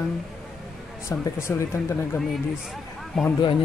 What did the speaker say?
Sampai kesulitan tenaga medis. Mohon doanya.